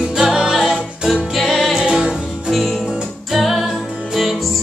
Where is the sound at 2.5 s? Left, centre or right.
Centre.